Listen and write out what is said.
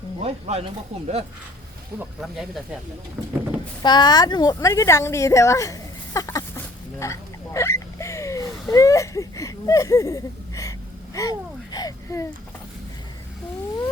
โอ้ย100บ่คุ้มเด้อกูบอกลำไยเป็นแต่แซ่บ ฟ้าหูมันคือดังดีแต่ว่า เงิน